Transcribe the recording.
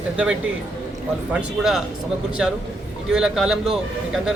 శ్రద్ధ పెట్టి వాళ్ళు ఫండ్స్ కూడా సమకూర్చారు. ఇటీవల కాలంలో మీకు అందరూ.